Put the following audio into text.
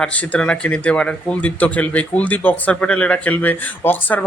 হর্ষিত রানাকে নিতে পারেন। কুলদীপ তো খেলবে, কুলদীপ, অক্ষর প্যাটেল এরা খেলবে। অক্ষর।